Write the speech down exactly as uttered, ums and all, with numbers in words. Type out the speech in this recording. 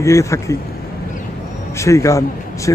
গেয়ে থাকি সেই গান। সে।